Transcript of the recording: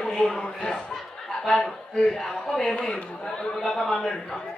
Bano abako bebweru. Bava mu America.